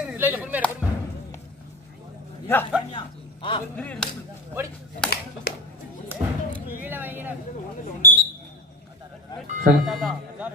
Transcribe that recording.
இல்ல இல்ல, பொறுமையா.